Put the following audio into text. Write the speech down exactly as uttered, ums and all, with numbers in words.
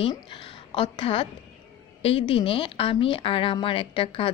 অর্থাৎ এই দিনে আমি আর আমার একটা কাজ।